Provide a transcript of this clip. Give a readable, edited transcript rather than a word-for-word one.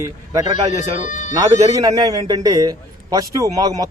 రకరకాలు చేశారు. నాకు జరిగిన అన్యాయం ఏంటంటే, ఫస్ట్ మాకు